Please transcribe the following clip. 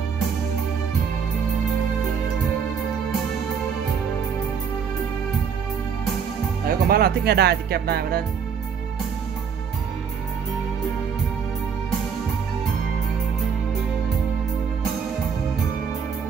Đấy, còn bác nào thích nghe đài thì kẹp đài vào đây.